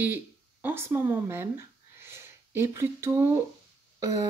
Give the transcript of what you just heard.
En ce moment même, est plutôt